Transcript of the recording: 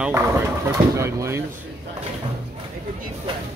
Now we're at Countryside Lanes. Take a deep breath.